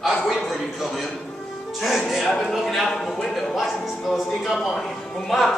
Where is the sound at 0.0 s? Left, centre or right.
Centre.